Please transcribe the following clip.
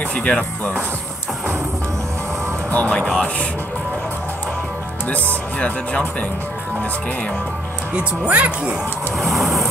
If you get up close. Oh my gosh. This, yeah, the jumping in this game. It's wacky!